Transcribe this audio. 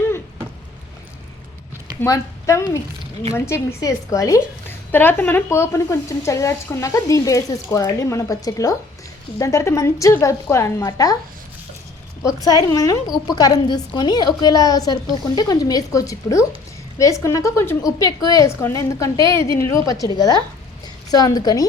మొత్తం మంచిగా మిక్స్ చేసుకోవాలి. తర్వాత మనం పోపుని కొంచెం చల్లార్చుకున్నాక దీంట్లో వేసేసుకోవాలి మన పచ్చడిలో. దాని తర్వాత మంచిగా కలుపుకోవాలన్నమాట. ఒకసారి మనం ఉప్పు కారం చూసుకొని ఒకవేళ సరిపోకుంటే కొంచెం వేసుకోవచ్చు. ఇప్పుడు వేసుకున్నాక కొంచెం ఉప్పు ఎక్కువ వేసుకోండి, ఎందుకంటే ఇది నిల్వ పచ్చడి కదా, సో అందుకని.